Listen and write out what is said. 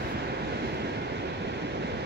(no speech)